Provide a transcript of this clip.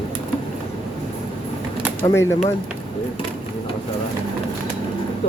Ah, may laman. Hindi nakasara. Ito.